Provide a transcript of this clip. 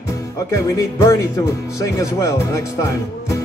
Okay, we need Bernie to sing as well next time.